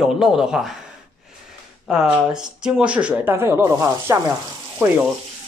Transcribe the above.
有漏的话，经过试水，但凡有漏的话，下面会有。